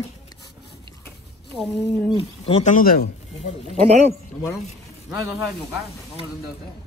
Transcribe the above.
¿Cómo están los dedos? Bueno. Bueno. No, no saben tocar. Vamos donde usted.